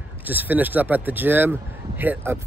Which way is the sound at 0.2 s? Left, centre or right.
Centre.